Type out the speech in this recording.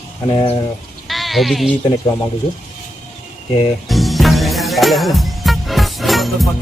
અને હવે બીજી તને કહેવા માગું છું કે કાલે છે ને.